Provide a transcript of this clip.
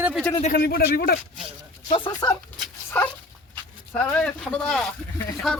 পিছনে দেখেন reporter, reporter. Sir, sir, sir, sir, sir, এই খাটো দা, স্যার।